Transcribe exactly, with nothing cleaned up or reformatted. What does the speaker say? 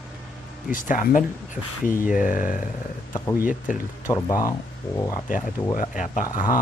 يستعمل في تقوية التربة وإعطائها.